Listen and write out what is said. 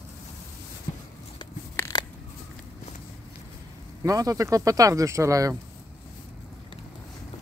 No to tylko petardy strzelają.